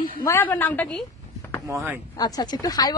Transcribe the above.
ভাই, আপনার নামটা কি? মহাই। আচ্ছা আচ্ছা, একটু হাই।